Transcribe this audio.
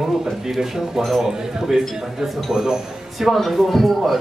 入本地的生活呢，我们特别举办这次活动，希望能够通过。